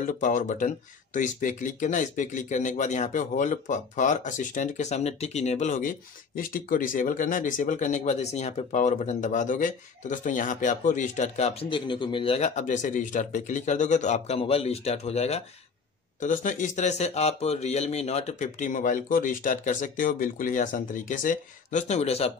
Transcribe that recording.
Power button, तो इस पर क्लिक करना है। इस पर क्लिक करने के बाद यहाँ पे hold for assistant के सामने टिक इनेबल होगी, इस टिक को डिसेबल करना है। डिसेबल करने के बाद जैसे यहाँ पे पावर बटन दबा दोगे तो दोस्तों यहाँ पे आपको रीस्टार्ट का ऑप्शन देखने को मिल जाएगा। अब जैसे रीस्टार्ट पे क्लिक कर दोगे तो आपका मोबाइल रीस्टार्ट हो जाएगा। तो दोस्तों इस तरह से आप Realme Note 50 mobile को रीस्टार्ट कर सकते हो बिल्कुल ही आसान तरीके से। दोस्तों वीडियो से आपको।